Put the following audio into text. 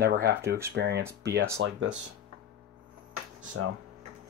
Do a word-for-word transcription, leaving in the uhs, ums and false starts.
Never have to experience B S like this. So.